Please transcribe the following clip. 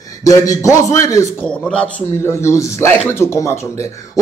Then the goals wey they score, another 2 million euros is likely to come out from there.